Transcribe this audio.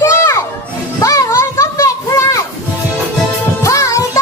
来，予伊阁爬起来，予伊。